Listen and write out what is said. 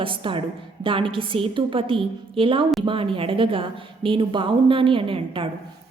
వస్తాడు. దానికి సేతుపతి ఎలా అని అడగగా నేను బావున్నాని అని అంటాడు.